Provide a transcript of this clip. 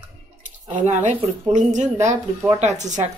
அதனால் இப்படி புழிஞ்சு இந்தா இப்படி போட்டாச்சு.